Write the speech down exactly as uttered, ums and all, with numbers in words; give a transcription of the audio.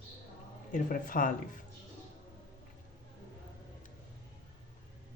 এরপরে ফা আলিফ।